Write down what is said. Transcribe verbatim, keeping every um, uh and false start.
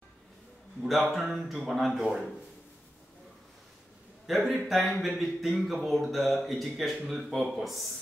Good afternoon to one and all. Every time when we think about the educational purpose,